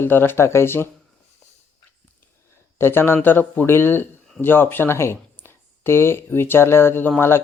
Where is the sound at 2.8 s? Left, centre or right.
Left.